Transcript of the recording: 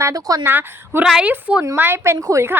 นะทุกคนนะ ไร้ฝุ่นไม่เป็นขุยค่ะ